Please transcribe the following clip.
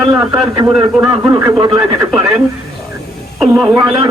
আল্লাহ তার জীবনের গুনাহগুলোকে বদলায় দিতে পারেন। আল্লাহু আলা।